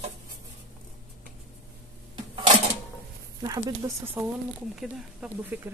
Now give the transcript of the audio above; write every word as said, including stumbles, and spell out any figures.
أنا حبيت بس أصور لكم كده تاخدوا فكرة.